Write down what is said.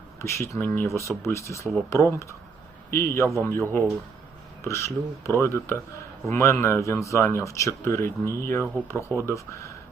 Пишіть мені в особисті слово "промпт", і я вам його пришлю, пройдете. В мене він зайняв 4 дні, я його проходив.